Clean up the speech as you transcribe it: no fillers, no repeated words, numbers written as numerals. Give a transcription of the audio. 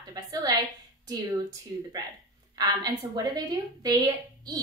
Lactobacilli do to the bread. And so what do they do? They eat.